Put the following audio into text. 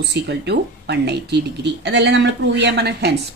Equal to 180 degree. അതല്ലേ നമ്മൾ prove ചെയ്യാൻ പറഞ്ഞ. ഹെൻസ്.